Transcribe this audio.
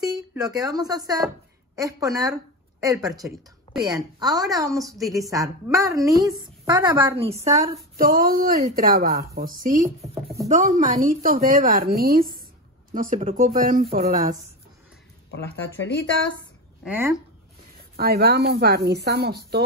Sí, lo que vamos a hacer es poner el percherito. Bien, ahora vamos a utilizar barniz para barnizar todo el trabajo, ¿sí? Dos manitos de barniz, no se preocupen por las tachuelitas, ¿eh? Ahí vamos, barnizamos todo.